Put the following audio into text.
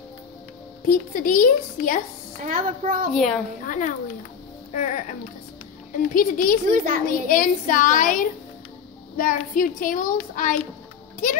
Pizza D's, yes. I have a problem. Yeah. Not now, Leah. Or Lucas. And Pizza D's is on the inside. There are a few tables. I didn't.